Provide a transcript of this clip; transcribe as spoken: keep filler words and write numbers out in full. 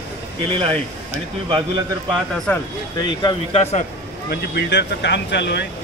केलेलं आहे. आणि तुम्ही बाजूला जर पाहत असाल तर एका विकासात म्हणजे बिल्डरचं काम चालू आहे.